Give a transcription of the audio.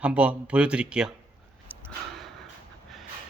한번 보여드릴게요.